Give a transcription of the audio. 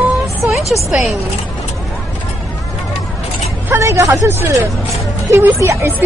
So interesting. 它那个好像是 PVC is.